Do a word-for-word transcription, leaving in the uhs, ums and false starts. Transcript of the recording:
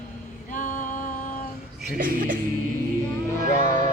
Ram. Shri.